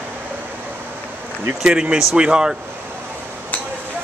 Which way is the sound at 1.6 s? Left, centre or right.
Centre.